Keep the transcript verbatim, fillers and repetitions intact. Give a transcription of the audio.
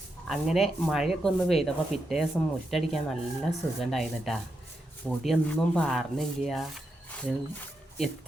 അങ്ങനെ മഴയൊക്കെ ഒന്ന് പെയ്തപ്പോൾ പിറ്റേ ദിവസം മുറ്റടിക്കാൻ നല്ല സുഖമുണ്ടായിരുന്നു കേട്ടാ. പൊടിയൊന്നും പാർന്നില്ല. എത്ര.